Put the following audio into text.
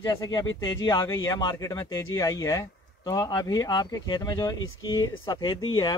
जैसे कि अभी तेजी आ गई है, मार्केट में तेजी आई है, तो अभी आपके खेत में जो इसकी सफ़ेदी है।